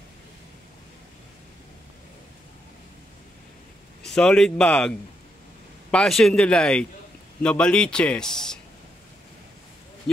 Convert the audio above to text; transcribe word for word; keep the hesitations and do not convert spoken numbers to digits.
Solid Bag, Passion Delight, Novaliches.